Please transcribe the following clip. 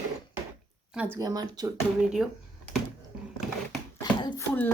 আজকে আমার ছোট্ট ভিডিও হেল্পফুল।